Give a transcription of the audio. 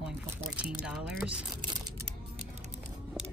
Going for $14.